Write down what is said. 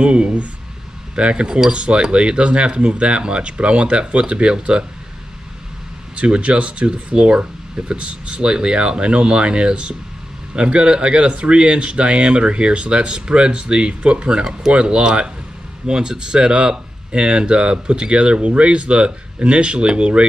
Move back and forth slightly. It doesn't have to move that much, but I want that foot to be able to adjust to the floor if it's slightly out, and I know mine is. I got a 3-inch diameter here, so that spreads the footprint out quite a lot. Once it's set up and put together, initially we'll raise